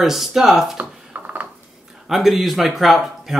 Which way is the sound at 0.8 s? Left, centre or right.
Right.